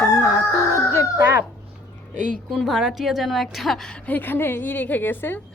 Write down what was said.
এত রোদ্রের তাপ, এই কোন ভাড়াটিয়া যেন একটা এখানে রেখে গেছে।